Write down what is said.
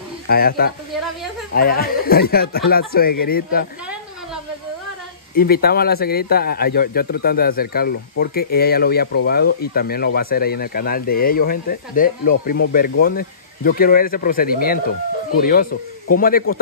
Allá está. Allá está la suegrita. Invitamos a la suegrita, yo tratando de acercarlo, porque ella ya lo había probado y también lo va a hacer ahí en el canal de ellos, gente, de los primos Vergones. Yo quiero ver ese procedimiento, curioso. ¿Cómo ha de costar?